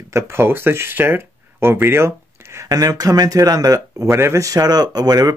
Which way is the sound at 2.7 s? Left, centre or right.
Right.